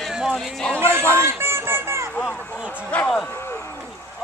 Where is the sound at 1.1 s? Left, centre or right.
Right.